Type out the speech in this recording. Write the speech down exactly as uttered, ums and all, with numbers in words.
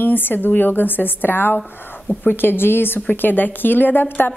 Do yoga ancestral, o porquê disso, o porquê daquilo, e adaptar.